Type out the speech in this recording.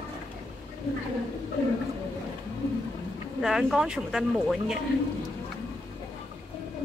兩缸全部都係滿嘅。